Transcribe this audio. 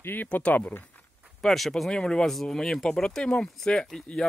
І по табору. Перше, познайомлю вас з моїм побратимом. Це.